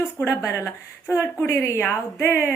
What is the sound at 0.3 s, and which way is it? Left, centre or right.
Speech, left.